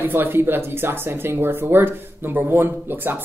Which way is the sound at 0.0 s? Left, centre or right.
Right.